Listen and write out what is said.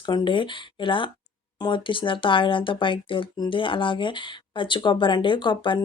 ఇలా మూత తీసిన తర్వాత ఆయిల్ అంతా పైకి తేలుతుంది. అలాగే పచ్చి కొబ్బరి అండి, కొబ్బరిని.